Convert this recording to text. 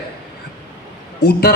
Uttar.